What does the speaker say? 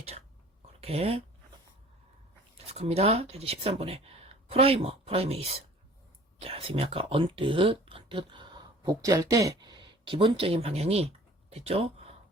자, 그렇게 계속합니다. 자, 이제 13번에 primer, primase. 자, 선생님이 아까 언뜻 복제할 때 기본적인 방향이 됐죠?